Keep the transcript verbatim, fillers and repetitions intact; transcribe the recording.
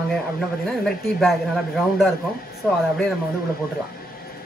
அப்படின்னா பார்த்தீங்கன்னா இந்த மாதிரி டீ பேக் நல்லா அப்படி ரவுண்டாக இருக்கும். ஸோ அதை அப்படியே நம்ம வந்து உள்ளே போட்டுடலாம்.